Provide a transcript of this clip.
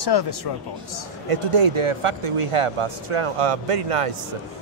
Service robots. And today, the fact that we have a very nice